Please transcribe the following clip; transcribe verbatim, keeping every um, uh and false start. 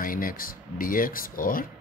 X dx or.